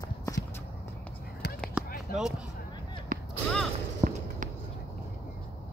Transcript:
Nope.